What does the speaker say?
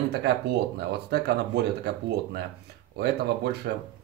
Не такая плотная. У ацтека она более такая плотная. У этого больше.